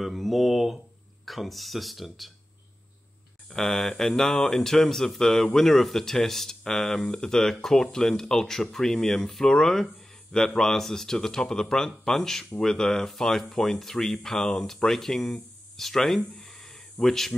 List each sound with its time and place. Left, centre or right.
0.0 s speech: centre
3.4 s speech: centre
16.3 s a sound: centre
17.0 s speech: centre